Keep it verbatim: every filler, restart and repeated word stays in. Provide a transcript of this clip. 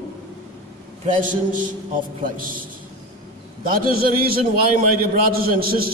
Presence of Christ. That is the reason why, my dear brothers and sisters,